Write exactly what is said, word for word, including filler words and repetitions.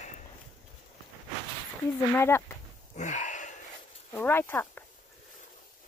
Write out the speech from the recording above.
Squeeze them right up. Right up.